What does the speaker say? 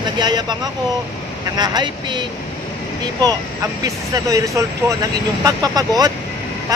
Nagyayabang ako, nangha-hyping. Hindi po, ang business na to ay result po ng inyong pagpapagod.